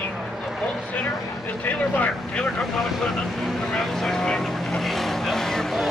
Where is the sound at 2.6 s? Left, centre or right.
Centre.